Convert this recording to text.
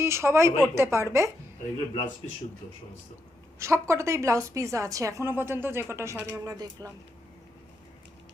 সবাই পরতে পারবে। আর এগুলো ব্লাউজ পিস শুদ্ধ সমস্ত। সব কটাতেই ব্লাউজ পিস আছে এখনো পর্যন্ত যে কটা শাড়ি আমরা দেখলাম।